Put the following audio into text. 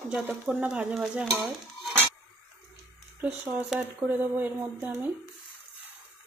যতক্ষণ না ভাজা ভাজা হয়। একটু সস অ্যাড করে দেবো এর মধ্যে আমি।